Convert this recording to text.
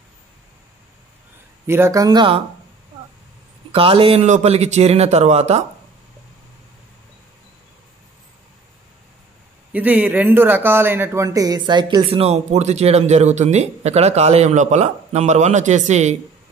ఈ రకంగా కాలేయం లోపలికి చేరిన తర్వాత ఇది రెండు రకాలైనటువంటి సైకిల్స్ను పూర్తి చేయడం జరుగుతుంది ఇక్కడ కాలేయం లోపల. నంబర్ 1 వచ్చేసి